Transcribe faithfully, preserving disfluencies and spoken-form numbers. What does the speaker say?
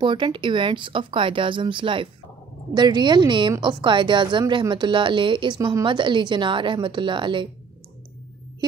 Important events of Quaid-e-Azam's life. The real name of Quaid-e-Azam Rahmatullah Alayh is Muhammad Ali Jinnah Rahmatullah Alayh. He